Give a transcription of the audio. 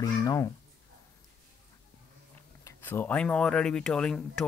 Now. So I'm already be told